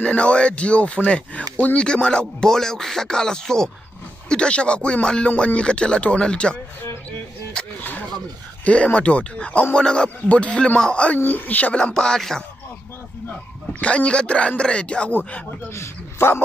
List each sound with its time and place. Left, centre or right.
0.0 s speech: centre
8.6 s speech: left
11.2 s speech: left
11.8 s speech: centre
13.7 s speech: centre
15.7 s a man's voice: left